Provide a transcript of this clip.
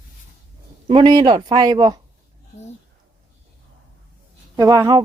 บ่มีหลอดไฟบ่ มี แบบว่าเฮา